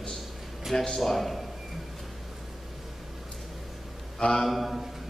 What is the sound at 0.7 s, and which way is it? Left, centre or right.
Speech, centre.